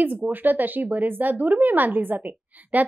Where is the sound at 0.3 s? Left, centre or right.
Right.